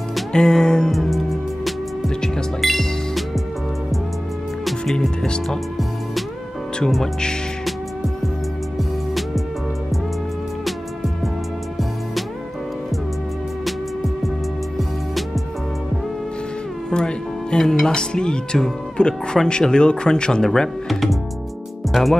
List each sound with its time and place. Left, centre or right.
0.3 s music: centre
1.1 s music: centre
2.2 s music: centre
4.9 s music: centre
7.0 s speech: centre
16.9 s music: centre
17.6 s speech: centre
21.9 s music: centre